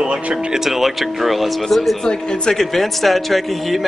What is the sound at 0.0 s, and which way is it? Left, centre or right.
Speech, right.